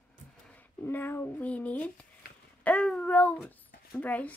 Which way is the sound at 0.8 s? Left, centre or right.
Left.